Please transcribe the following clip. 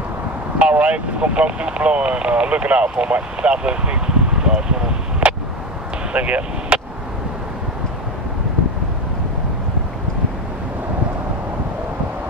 All right, it's gonna come through blowing, looking out for my Southwest 6, 21. Thank you.